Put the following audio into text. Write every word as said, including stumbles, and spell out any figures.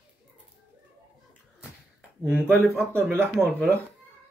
ومكلف أكتر من اللحمة والفراخ.